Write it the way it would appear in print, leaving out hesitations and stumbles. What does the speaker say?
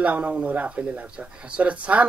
लाउन उनीहरू आफैले लाग्छ। तर सानो।